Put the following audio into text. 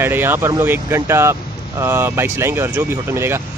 यहाँ पर हम लोग 1 घंटा बाइक चलाएंगे और जो भी होटल मिलेगा।